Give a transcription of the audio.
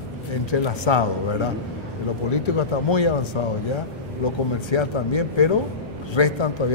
Entrelazado, ¿verdad? Lo político está muy avanzado ya, lo comercial también, pero restan todavía.